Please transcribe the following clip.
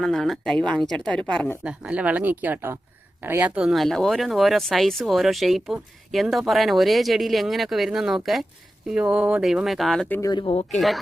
ആണെന്നാണ് തൈ വാങ്ങിച്ചെടുത്ത് അവർ പറഞ്ഞത്. നല്ല വിളഞ്ഞിരിക്കുക കേട്ടോ, വിളയാത്തൊന്നുമല്ല. ഓരോന്നും ഓരോ സൈസും ഓരോ ഷേപ്പും. എന്തോ പറയാൻ, ഒരേ ചെടിയിൽ എങ്ങനെയൊക്കെ വരുന്ന നോക്കെ. അയ്യോ ദൈവമേ, കാലത്തിന്റെ ഒരു പോക്കേ.